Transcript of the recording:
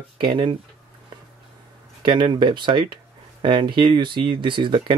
Canon website, and here you see this is the Canon.